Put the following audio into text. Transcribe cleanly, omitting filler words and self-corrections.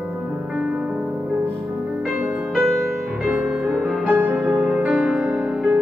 (no speech)